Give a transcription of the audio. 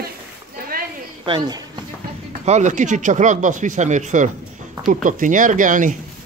Mennyi? Hallod, kicsit csak rakd be, azt viszem őt föl. Tudtok ti nyergelni.